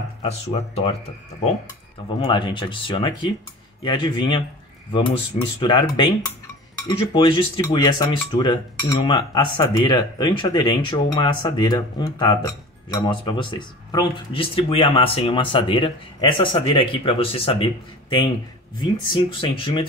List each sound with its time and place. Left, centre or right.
0.2 s speech: left
2.1 s speech: centre
5.6 s speech: left
18.8 s speech: left